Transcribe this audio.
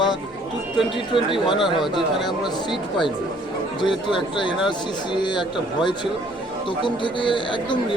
2021-এর হয়, যেখানে আমরা সিট পাইনি, যেহেতু একটা এনআরসি সিএ একটা ভয় ছিল, তখন থেকে একদম।